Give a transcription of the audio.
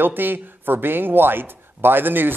Guilty for being white by the news.